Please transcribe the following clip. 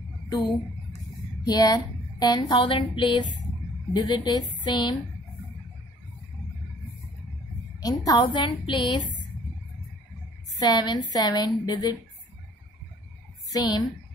2. Here 10,000 place digit is same. In thousand place 7 7 digit same.